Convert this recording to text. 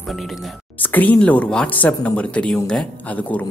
பண்ணிடுங்க. ஸ்க்ரீனில் ஒரு வாட்ஸ்அப் நம்பர் தெரியுங்க, அதுக்கு ஒரு